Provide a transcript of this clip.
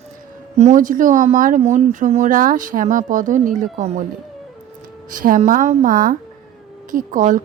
মজল আমার মন ভ্রমরা শ্যামাপদ নীলকমলে। শ্যামা মা কি কল।